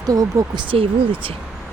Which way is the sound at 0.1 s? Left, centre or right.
Right.